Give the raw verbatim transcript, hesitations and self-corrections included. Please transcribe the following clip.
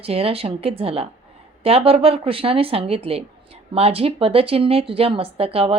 चेहरा शंकित झाला. त्याबरोबर कृष्णाने सांगितले, माझी पदचिन्हे तुझ्या मस्तकावर.